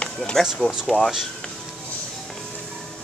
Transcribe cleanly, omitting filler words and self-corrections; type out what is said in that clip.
The Mexico squash.